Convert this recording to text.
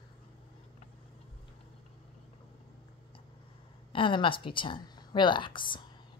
And there must be 10. Relax.